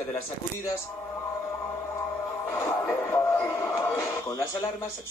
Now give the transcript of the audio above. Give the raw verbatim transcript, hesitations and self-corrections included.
De las sacudidas. Con las alarmas.